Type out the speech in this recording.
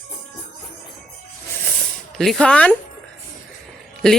লিখন।